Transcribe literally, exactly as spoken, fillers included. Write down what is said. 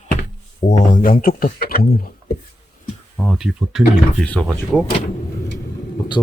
와, 양쪽 다 동일. 아, 뒤 버튼이 이렇게 있어가지고 버튼.